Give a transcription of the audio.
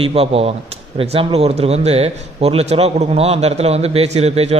டீப்பாக போவாங்க. ஒரு எக்ஸாம்பிளுக்கு ஒருத்தருக்கு வந்து 1 லட்ச ரூபா கொடுக்கணும், அந்த இடத்துல வந்து பேச்சு.